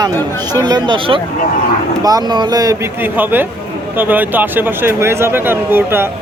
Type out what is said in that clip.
শুনলেন দর্শক, 52 হলে বিক্রি হবে, তবে হয়তো আশেপাশে হয়ে যাবে, কারণ গরুটা।